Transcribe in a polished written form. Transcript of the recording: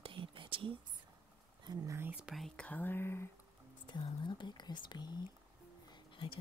Sauteed veggies. That nice bright color, still a little bit crispy. And I just